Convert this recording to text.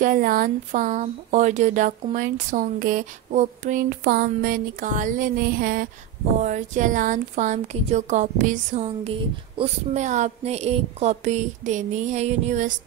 चालान form और जो documents होंगे वो प्रिंट फॉर्म में निकाल लेने हैं और चालान फॉर्म की जो कॉपीज़ होंगी उसमें आपने एक कॉपी देनी है यूनिवर्सिटी।